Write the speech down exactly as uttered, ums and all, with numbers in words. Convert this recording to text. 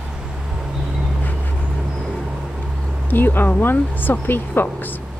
You are one soppy fox.